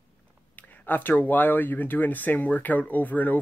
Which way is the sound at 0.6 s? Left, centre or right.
Left.